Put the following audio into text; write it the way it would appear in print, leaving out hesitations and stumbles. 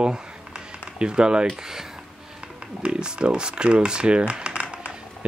You've got like these little screws here.